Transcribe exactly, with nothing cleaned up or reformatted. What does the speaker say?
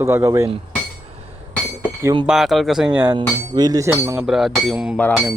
Ito gagawin. Yung bakal kasi niyan, Willys yan mga brother, yung maraming.